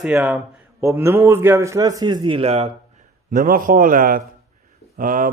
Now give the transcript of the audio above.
Ham. Xo'p, nima o'zgarishlar sezdinglar? Nima holat?